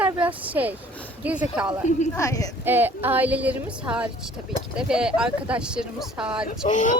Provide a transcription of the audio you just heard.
Biraz şey, gerizekalı. Hayır. Ailelerimiz hariç tabii ki de ve arkadaşlarımız hariç.